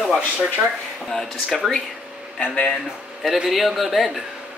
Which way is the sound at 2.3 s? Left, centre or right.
Left.